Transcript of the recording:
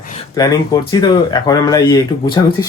Planning করছি। তো এখন আমরা একটু গুছাগুছি।